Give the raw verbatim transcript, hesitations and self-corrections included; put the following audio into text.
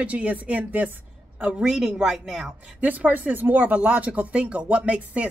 Energy is in this uh, reading right now. This person is more of a logical thinker. What makes sense?